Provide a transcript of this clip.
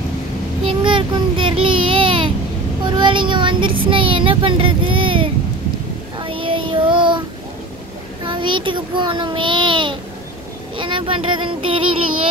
எங்கே இருக்குன்னு தெரியலையே. ஒருவேளை இங்கே வந்துருச்சுன்னா என்ன பண்ணுறது? ஐயோ, நான் வீட்டுக்கு போகணுமே, என்ன பண்ணுறதுன்னு தெரியலையே.